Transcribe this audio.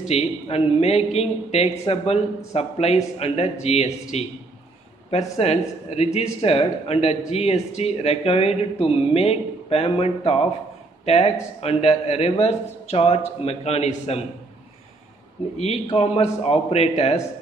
And making taxable supplies under GST. Persons registered under GST required to make payment of tax under reverse charge mechanism. E-commerce operators.